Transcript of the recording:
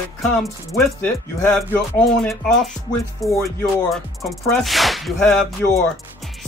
It comes with it. You have your on and off switch for your compressor. You have your